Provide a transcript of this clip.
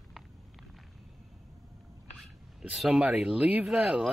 Did somebody leave that?